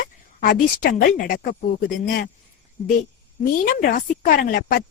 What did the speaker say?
அதிர்ஷ்டங்கள் நடக்க போகுதுங்க. மீனம் ராசிக்காரங்களை.